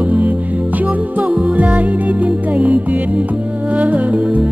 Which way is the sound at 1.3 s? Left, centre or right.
Right.